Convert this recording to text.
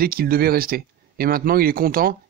Qu'il devait rester. Et maintenant il est content.